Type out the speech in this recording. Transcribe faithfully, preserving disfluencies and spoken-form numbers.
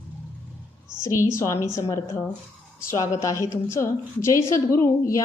श्री स्वामी समर्थ. स्वागत आहे तुमचं जय सद्गुरू या.